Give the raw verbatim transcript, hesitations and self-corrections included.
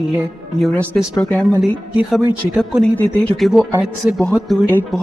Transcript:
है। न्यूरोस्पेस प्रोग्राम वाले ये खबर जेकब को नहीं देते क्योंकि वो अर्थ से बहुत दूर एक।